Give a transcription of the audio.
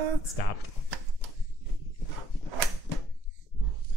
Stop.